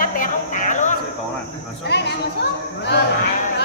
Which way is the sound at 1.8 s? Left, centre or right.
Left.